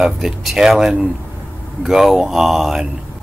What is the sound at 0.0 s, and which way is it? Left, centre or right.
Speech, centre.